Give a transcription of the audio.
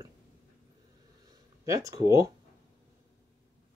That's cool.